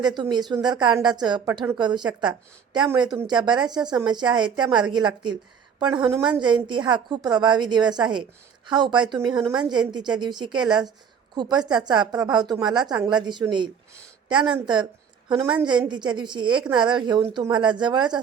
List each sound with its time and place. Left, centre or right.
0.0 s a woman's voice: centre